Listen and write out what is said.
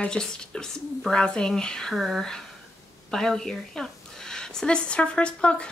I just was browsing her bio here. Yeah. So this is her first book.